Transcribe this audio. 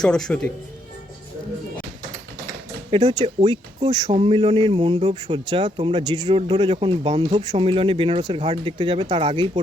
সরস্বতী। এটা হচ্ছে ঐক্য সম্মিলনীর মণ্ডপ সজ্জা। তোমরা জিটি রোড ধরে যখন বান্ধব সম্মিলনী বেনারসের ঘাট দেখতে যাবে তার আগেই।